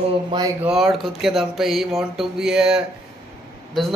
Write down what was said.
Oh my God, खुद के दम पे ही want to be a business.